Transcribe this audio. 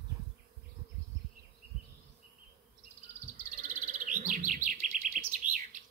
(no speech)